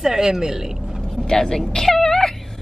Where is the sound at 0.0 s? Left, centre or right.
Centre.